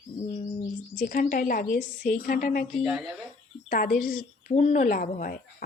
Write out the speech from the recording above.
যেখানটায় লাগে সেইখানটা নাকি তাদের পূর্ণ লাভ হয়।